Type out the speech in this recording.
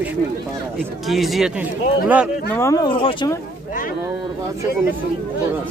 270. Bular nimami, urg'ochimi? Urg'ochi, bunisi.